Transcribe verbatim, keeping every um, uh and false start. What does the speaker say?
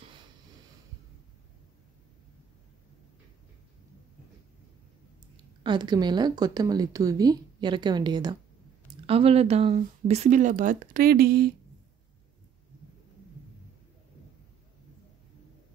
அதுக்கு மேலே கொத்தமல்லி தூவி இறக்க வேண்டியதுதான். அவ்வளோதான், பிசிபில்லாபாத் ரெடி.